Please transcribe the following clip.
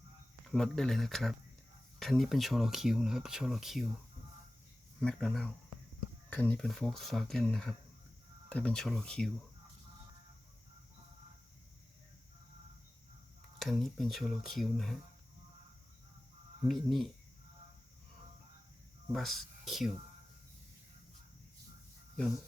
รถได้เลยนะครับ คันนี้เป็นโชโลคิวนะครับโชโลคิว แมคโดนัลล์ คันนี้เป็นโฟล์คสวาเกนนะครับ แต่เป็นโชโลคิว คันนี้เป็นโชโลคิวนะฮะ มินิ บัสคิว